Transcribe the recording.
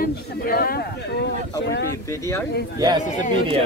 Yeah. Are we being video? Yes, it's a video.